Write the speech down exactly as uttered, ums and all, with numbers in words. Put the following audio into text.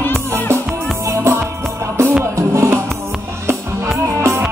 เมียไม้คนละบัวรัว